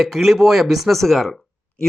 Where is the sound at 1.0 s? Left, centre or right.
Centre.